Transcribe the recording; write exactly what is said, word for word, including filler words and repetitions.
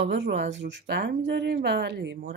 کاور رو از روش برمی‌داریم ولی.